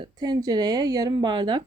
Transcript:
Tencereye yarım bardak